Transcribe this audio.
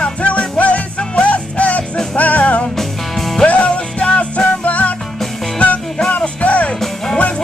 Till we play some West Texas town. Well, the skies turn black, it's looking kinda scary. Winds.